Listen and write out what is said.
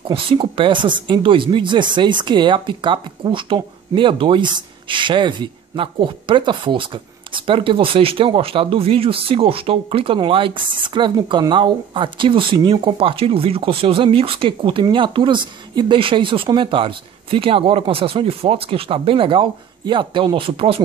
Com 5 peças em 2016, que é a picape Custom 62 Chevy, na cor preta fosca. Espero que vocês tenham gostado do vídeo. Se gostou, clica no like, se inscreve no canal, ativa o sininho, compartilha o vídeo com seus amigos que curtem miniaturas e deixa aí seus comentários. Fiquem agora com a sessão de fotos que está bem legal e até o nosso próximo.